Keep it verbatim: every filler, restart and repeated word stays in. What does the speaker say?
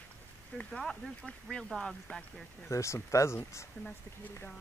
There's dog. There's like real dogs back here too. There's some pheasants. Domesticated dogs.